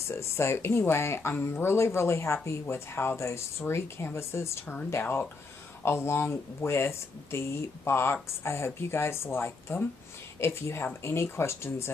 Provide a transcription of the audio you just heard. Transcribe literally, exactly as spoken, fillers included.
So anyway, I'm really, really happy with how those three canvases turned out along with the box. I hope you guys like them. If you have any questions